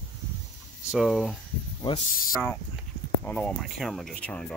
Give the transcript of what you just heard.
So let's out. I don't know why my camera just turned off.